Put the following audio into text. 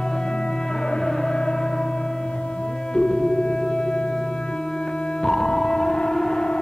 (no speech)